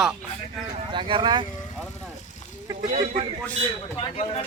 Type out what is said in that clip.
சங்கர்ண்ணா.